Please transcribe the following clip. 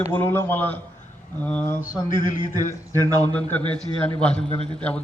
बोलवलं, मला संधी दिली इथे झेंडावंदन करण्याची आणि भाषण करण्याची, त्याबद्दल.